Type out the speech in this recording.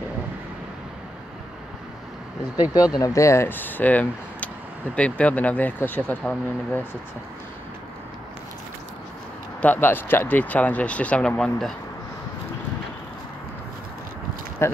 There's a big building up there. It's the big building up there called Sheffield Hallam University. That's Jack D Challenger. It's just having a wander.